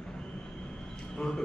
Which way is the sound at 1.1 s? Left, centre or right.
Centre.